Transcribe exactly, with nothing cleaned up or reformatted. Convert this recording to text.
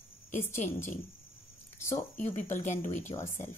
is changing. So you people can do it yourself.